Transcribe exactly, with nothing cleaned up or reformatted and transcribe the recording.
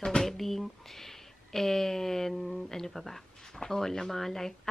Sa wedding. And, ano pa ba? Oh, la mga life.